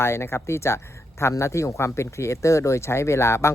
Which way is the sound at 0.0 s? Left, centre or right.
Left.